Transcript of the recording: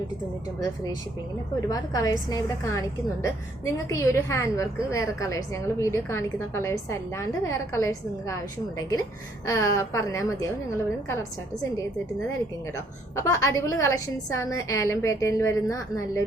199 free ഷിപ്പിങ്ങിന്. അപ്പോൾ ഒരുപാട് കളേഴ്സിനെ ഇവിടെ കാണിക്കുന്നുണ്ട്. നിങ്ങൾക്ക് ഈ ഒരു ഹാൻഡ് വർക്ക് വേറെ കളേഴ്സ്, ഞങ്ങൾ വീഡിയോ കാണിക്കുന്ന കളേഴ്സ് അല്ലാണ്ട് വേറെ കളേഴ്സ് നിങ്ങൾക്ക് ആവശ്യമുണ്ടെങ്കിൽ പറഞ്ഞാൽ മതിയാവും. ഞങ്ങൾ ഇവിടെ colour chart send ചെയ്ത് തരുന്നതായിരിക്കും കേട്ടോ. അപ്പോൾ അടിപൊളി കളക്ഷൻസാണ്. ഏലം പാറ്റേണിൽ വരുന്ന നല്ലൊരു